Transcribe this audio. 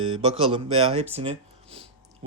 Bakalım veya hepsini.